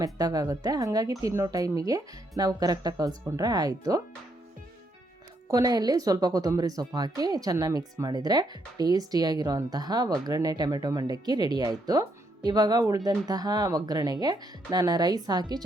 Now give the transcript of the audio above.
ಮೆತ್ತಗಾಗುತ್ತೆ. ಹಾಗಾಗಿ ತಿನ್ನೋ ಟೈಮಿಗೆ ನಾವು ಕರೆಕ್ಟಾಗಿ ಕಲಿಸ್ಕೊಂಡ್ರೆ ಆಯಿತು. ಕೊನೆಯಲ್ಲಿ ಸ್ವಲ್ಪ ಕೊತ್ತಂಬರಿ ಸೊಪ್ಪು ಹಾಕಿ ಚೆನ್ನಾಗಿ ಮಿಕ್ಸ್ ಮಾಡಿದರೆ ಟೇಸ್ಟಿಯಾಗಿರುವಂತಹ ಒಗ್ಗರಣೆ ಟೊಮೆಟೊ ಮಂಡಕ್ಕಿ ರೆಡಿ ಆಯಿತು. ಇವಾಗ ಉಳಿದಂತಹ ಒಗ್ಗರಣೆಗೆ ನಾನು ರೈಸ್ ಹಾಕಿ.